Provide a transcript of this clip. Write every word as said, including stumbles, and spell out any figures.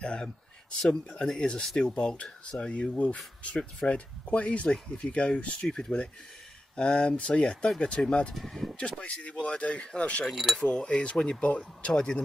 Um, sump, and it is a steel bolt, so you will strip the thread quite easily if you go stupid with it. Um, so yeah, don't go too mad. Just basically what I do, and I've shown you before, is when you're tidying the